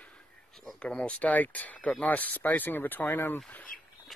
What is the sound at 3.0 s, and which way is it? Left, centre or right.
Speech, left.